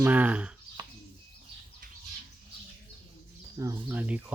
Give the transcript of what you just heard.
มา อ้าว อันนี้